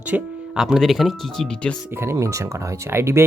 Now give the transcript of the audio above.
হচ্ছে আপনাদের এখানে কী কী ডিটেলস এখানে মেনশন করা হয়েছে। আইডিবিআই।